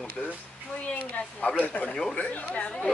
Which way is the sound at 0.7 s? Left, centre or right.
Left.